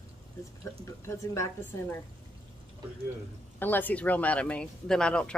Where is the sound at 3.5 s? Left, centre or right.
Centre.